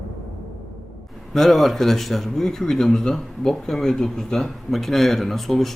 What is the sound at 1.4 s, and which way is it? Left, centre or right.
Speech, centre.